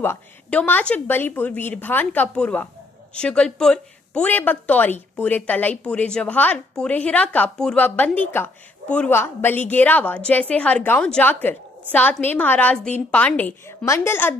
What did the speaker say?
डोमाचक बलीपुर, वीरभान का पूर्वा, शुक्लपुर, पूरे बख्तौरी, पूरे तलई, पूरे जवाहर, पूरे हिरा का पूर्वा, बंदी का पूर्वा, बलीगेरावा जैसे हर गांव जाकर साथ में महाराज दीन पांडे मंडल।